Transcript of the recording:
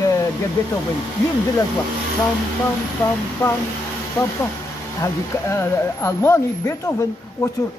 ديال بيتهوفن Hymne de la joie، بام بام بام بام بام بام. هذيك الماني بيتهوفن وتركي.